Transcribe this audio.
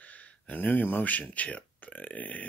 A new emotion chip.